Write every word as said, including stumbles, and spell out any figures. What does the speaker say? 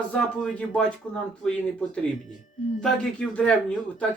Заповіді, батьку, нам твої не потрібні. Так як і в древню, так.